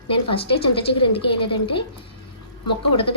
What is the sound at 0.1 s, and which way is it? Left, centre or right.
A woman's voice, centre.